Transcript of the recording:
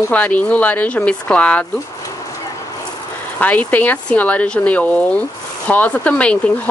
Clarinho, laranja mesclado. Aí tem assim, ó, laranja neon, rosa também, tem